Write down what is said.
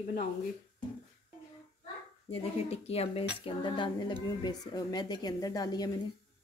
बनाऊंगी। ये देखिए टिक्की अब मैं इसके अंदर डालने लगी हूँ, मैदे के अंदर डाली है मैंने।